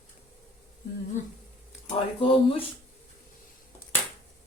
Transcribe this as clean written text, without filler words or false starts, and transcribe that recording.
Harika olmuş.